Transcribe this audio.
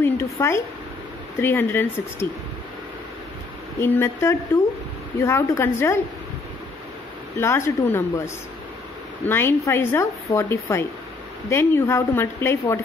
Into 5, 360. In method 2, you have to consider last two numbers. 9 5s are 45. Then you have to multiply 45.